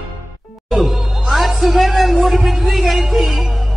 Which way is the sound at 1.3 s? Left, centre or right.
Centre.